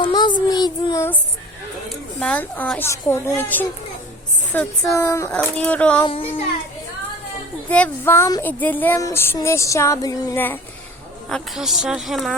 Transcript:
Almaz mıydınız? Ben aşık olduğum için satın alıyorum. Devam edelim şimdi eşya bölümüne. Arkadaşlar, hemen.